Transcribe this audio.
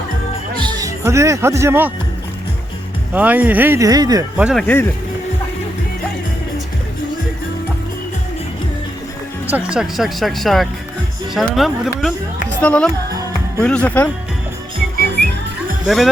Hadi, hadi Cemo. Ay heydi heydi. Bacanak heydi. Çak çak çak çak çak. Şen Hanım hadi buyurun. Pisti alalım. Buyurunuz efendim. Bebeler.